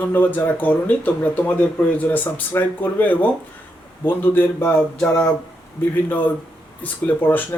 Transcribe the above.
ধন্যবাদ। যারা করনি, তোমরা তোমাদের প্রয়োজনে সাবস্ক্রাইব করবে এবং বন্ধুদের বা যারা বিভিন্ন স্কুলে পড়াশোনা।